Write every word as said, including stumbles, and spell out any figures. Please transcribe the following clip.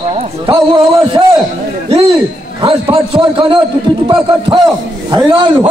त वो से ई घाँस पात चोर कन टुपी टुपा कठ हैरान।